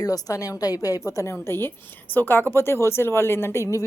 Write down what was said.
వస్తూనే ఉంటాయి, అయిపోతూనే ఉంటాయి. సో కాకపోతే హోల్సేల్ వాళ్ళు ఏంటంటే ఇన్ని.